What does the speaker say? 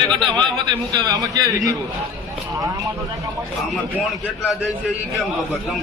આમાં કોણ કેટલા દે છે એ કેમ ખબર?